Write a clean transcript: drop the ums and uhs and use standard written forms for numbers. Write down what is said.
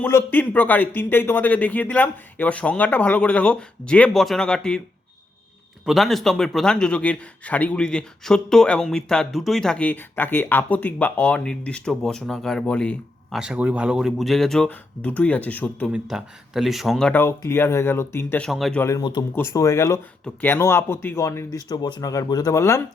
মূল্য তিন প্রকারই, তিনটাই তোমাদেরকে দেখিয়ে দিলাম। এবার সংজ্ঞাটা ভালো করে দেখো। যে বচনাকারটির প্রধান স্তম্ভের প্রধান যোজকের সারিগুলিতে সত্য এবং মিথ্যা দুটোই থাকে তাকে আপতিক বা অনির্দিষ্ট বচনাকার বলে। আশা করি ভালো করে বুঝে গেছো, দুটোই আছে সত্য মিথ্যা। তাহলে সংজ্ঞাটাও ক্লিয়ার হয়ে গেল, তিনটা সংজ্ঞায় জলের মতো মুখস্থ হয়ে গেল। তো কেন আপতিক অনির্দিষ্ট বচনাকার বোঝাতে পারলাম।